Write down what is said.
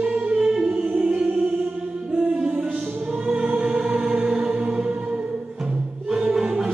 Bölüşen.